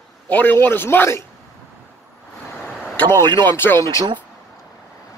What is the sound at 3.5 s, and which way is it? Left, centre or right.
Speech, left.